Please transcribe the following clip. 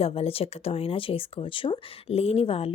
గవ్వల చెక్కతో అయినా చేసుకోవచ్చు. లేని వాళ్ళు.